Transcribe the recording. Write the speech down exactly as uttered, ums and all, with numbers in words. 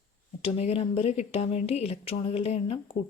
അറ്റോമിക number കിട്ടാൻ വേണ്ടി ഇലക്ട്രോണുകളുടെ എണ്ണം കൂട്ടുക.